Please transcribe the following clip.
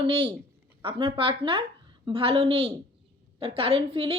নেই, আপনার পার্টনার ভালো নেই, তার কারেন্ট ফিলিং।